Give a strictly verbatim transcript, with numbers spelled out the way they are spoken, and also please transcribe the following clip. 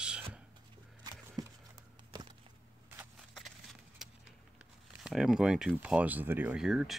I am going to pause the video here to